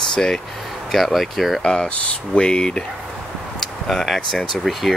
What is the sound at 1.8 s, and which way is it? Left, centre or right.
Speech, left.